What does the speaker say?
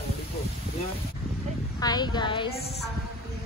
Hi guys.